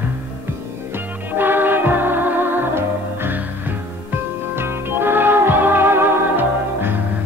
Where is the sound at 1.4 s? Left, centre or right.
Right.